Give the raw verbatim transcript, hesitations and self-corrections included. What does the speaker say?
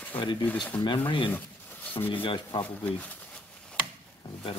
Try to do this from memory, and some of you guys probably have a better